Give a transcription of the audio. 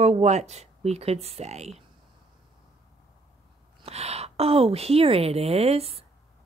What we could say. Oh, here it is.